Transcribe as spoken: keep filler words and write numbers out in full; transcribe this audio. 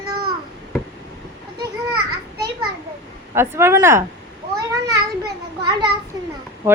ও তো এখানে আসতেই পারবে না। আসতে পারবে না? ও এখানে আসবে না, ঘরে আসে না।